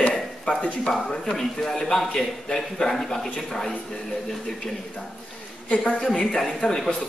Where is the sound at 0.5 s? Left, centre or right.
Left.